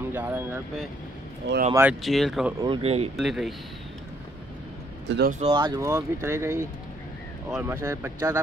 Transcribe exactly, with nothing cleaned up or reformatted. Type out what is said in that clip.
हम जा रहे हैं घर पे और हमारी चील तो उड़ गई, चली गई। तो दोस्तों आज वो भी चली गई और माशाअल्लाह बच्चा था।